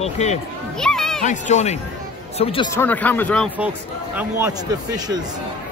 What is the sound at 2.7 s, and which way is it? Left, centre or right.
Speech, centre.